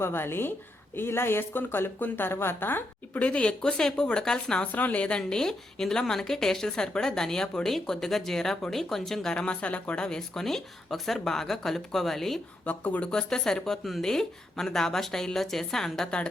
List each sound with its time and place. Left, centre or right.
0.0 s speech: left
3.2 s speech: left
3.6 s a woman's voice: centre
4.6 s a woman's voice: left; by 9.3 s centre
9.3 s a woman's voice: centre
12.6 s speech: left
13.1 s a woman's voice: centre